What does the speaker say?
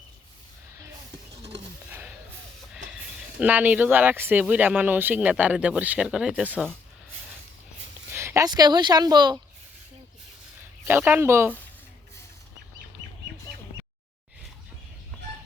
নানি রোজা রাখছে, বুড়া মানুষ, সিগনা তারে দিয়ে পরিষ্কার করাইতেছ। আজকে হইস আনবো, কালকে আনবো।